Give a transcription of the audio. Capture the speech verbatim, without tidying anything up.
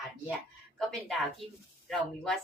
เนี่ยก็เป็นดาวที่เรามีวา